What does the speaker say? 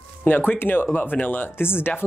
Now, quick note about vanilla. This is definitely